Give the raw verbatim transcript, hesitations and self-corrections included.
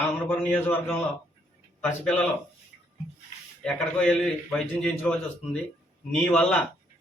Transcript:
రామచంద్రపురం నియోజకవర్గంలో పసిపిల్లలు ఎక్కడికో వెళ్ళి వైద్యం చేయించుకోవాల్సి వస్తుంది. నీ వల్ల.